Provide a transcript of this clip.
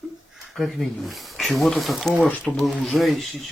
Как минимум. Чего-то такого, чтобы уже и сейчас.